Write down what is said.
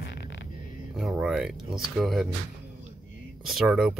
All right, let's go ahead and start opening.